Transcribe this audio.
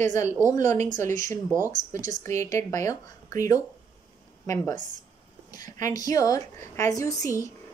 Is a home learning solution box which is created by a Kreedo members. And here, as you see,